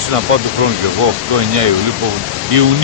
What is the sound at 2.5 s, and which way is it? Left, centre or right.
Speech, right.